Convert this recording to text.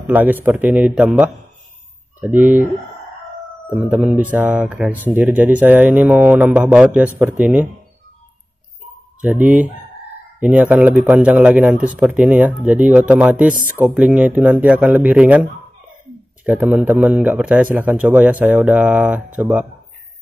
Lagi seperti ini ditambah. Jadi teman-teman bisa kreasi sendiri. Jadi saya ini mau nambah baut ya seperti ini. Jadi ini akan lebih panjang lagi nanti seperti ini ya. Jadi otomatis koplingnya itu nanti akan lebih ringan. Jika teman-teman nggak percaya silahkan coba ya. Saya udah coba.